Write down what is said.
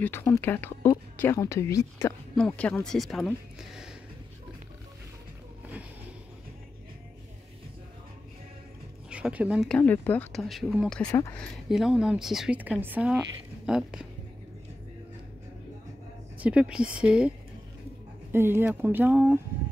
Du 34 au 48, non 46 pardon. Je crois que le mannequin le porte, je vais vous montrer ça. Et là on a un petit sweat comme ça, hop, un petit peu plissé. Et il est à combien?